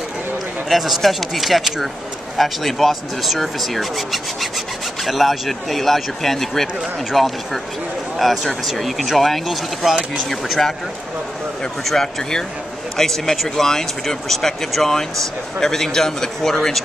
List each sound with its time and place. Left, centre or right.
0.7 s speech: centre
11.8 s speech: centre